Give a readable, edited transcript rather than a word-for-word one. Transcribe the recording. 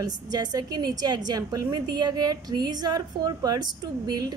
जैसा कि नीचे एग्जाम्पल में दिया गया, trees are for birds to build.